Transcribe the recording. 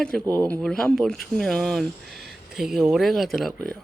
가지고 물 한 번 주면 되게 오래 가더라고요.